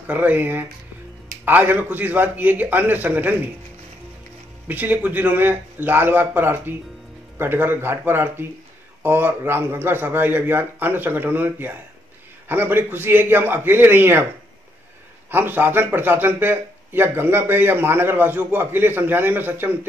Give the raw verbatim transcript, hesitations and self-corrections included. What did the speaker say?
कर रहे हैं। आज हमें खुशी इस बात की है कि अन्य संगठन भी पिछले कुछ दिनों में लाल बाग पर आरती, कटघर घाट पर आरती और रामगंगा सफाई अभियान अन्य संगठनों ने किया है। हमें बड़ी खुशी है कि हम अकेले नहीं हैं। अब हम शासन प्रशासन पे या गंगा पे या महानगर वासियों को अकेले समझाने में सक्षम।